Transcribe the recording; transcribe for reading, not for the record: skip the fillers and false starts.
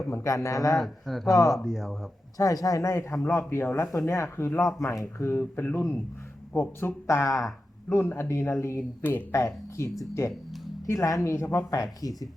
เหมือนกันนะและ น่าจะทำรอบเดียวครับ ใช่ใช่น่าจะทำรอบเดียว แล้วตัวเนี้ยคือรอบใหม่คือเป็นรุ่นกบซุปตา รุ่นอะดรีนาลีนเวท8-17ที่ร้านมีเฉพาะ8-17